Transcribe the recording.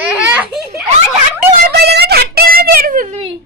30 বার কই দেখো, 30 বার দিয়ে দিছো তুমি।